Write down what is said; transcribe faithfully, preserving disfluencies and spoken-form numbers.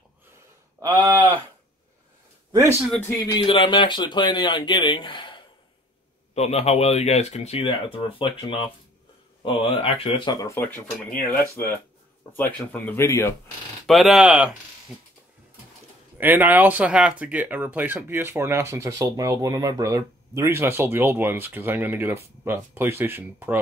Uh, this is the T V that I'm actually planning on getting. Don't know how well you guys can see that with the reflection off. Oh, uh, actually, that's not the reflection from in here. That's the reflection from the video. But, uh, and I also have to get a replacement P S four now since I sold my old one to my brother. The reason I sold the old one is 'cause I'm gonna get a, a PlayStation Pro.